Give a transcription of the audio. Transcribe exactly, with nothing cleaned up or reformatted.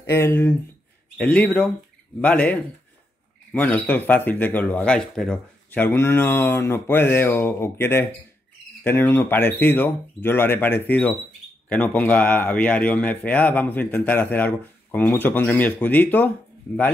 El, el libro, ¿vale? Bueno, esto es fácil de que os lo hagáis, pero si alguno no, no puede o, o quiere tener uno parecido, yo lo haré parecido, que no ponga aviario M F A. Vamos a intentar hacer algo, como mucho pondré mi escudito, ¿vale?